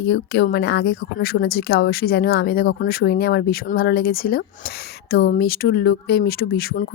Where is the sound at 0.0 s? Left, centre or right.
Left.